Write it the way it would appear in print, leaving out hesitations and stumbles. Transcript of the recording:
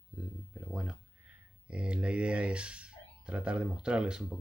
Pero bueno, la idea es tratar de mostrarles un poquito.